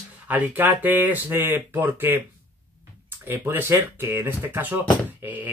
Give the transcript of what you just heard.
Alicates, porque puede ser que en este caso